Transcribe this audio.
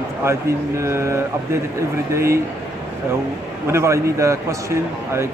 I've been updated every day. Whenever I need a question, I